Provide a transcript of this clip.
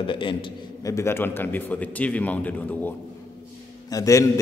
Other end. Maybe that one can be for the TV mounted on the wall. And then